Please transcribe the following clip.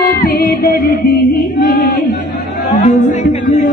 बेदर्दी ने दो टुकड़ों।